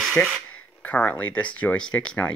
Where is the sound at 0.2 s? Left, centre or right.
Left.